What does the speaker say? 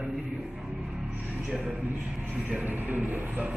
Giriyor. Şu cephe 1, şu cephe 2 ön.